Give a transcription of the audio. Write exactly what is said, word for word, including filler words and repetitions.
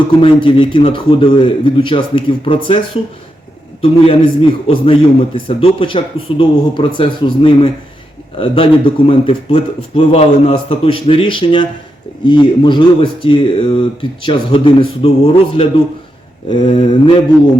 Документів, які надходили від учасників процесу, тому я не зміг ознайомитися до початку судового процесу з ними. Е, Дані документи впли- впливали на остаточне рішення, і можливості е, під час години судового розгляду е, не було.